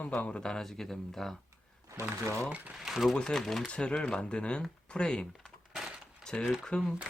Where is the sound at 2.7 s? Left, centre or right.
Centre.